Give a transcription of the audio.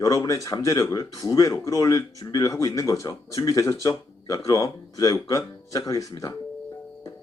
여러분의 잠재력을 두 배로 끌어올릴 준비를 하고 있는 거죠. 준비되셨죠? 자, 그럼 부자의 곳간 시작하겠습니다.